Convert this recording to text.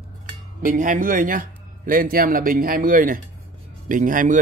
Bình 20 nhá. Lên cho em là bình 20 này. Bình 20.